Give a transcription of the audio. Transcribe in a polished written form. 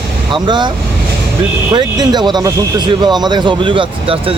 আমরা কয়েকদিন যাবৎ আমরা শুনতেছি বা আমাদের কাছে অভিযোগ যাচ্ছে।